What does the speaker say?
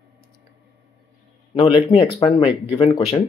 Now let me expand my given question.